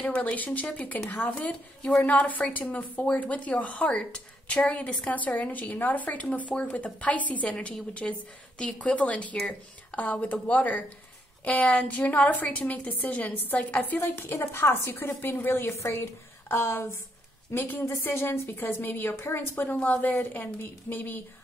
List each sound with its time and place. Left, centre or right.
0.0 s speech: left
14.2 s a woman's voice: left